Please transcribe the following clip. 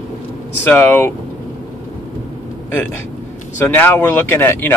So now we're looking at,